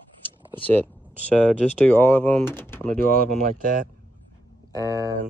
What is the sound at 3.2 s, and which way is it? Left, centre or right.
Speech, right.